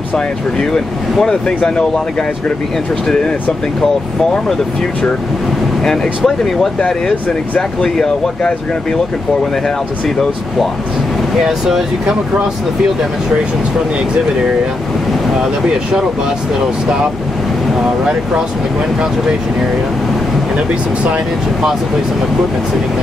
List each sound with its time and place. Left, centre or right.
5.9 s speech: centre
11.4 s speech: centre
15.4 s speech: centre
20.5 s speech: right